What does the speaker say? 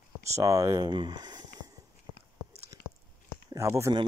Så jeg har på fornemmelsen,